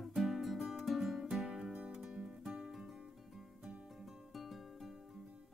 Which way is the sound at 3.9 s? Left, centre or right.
Centre.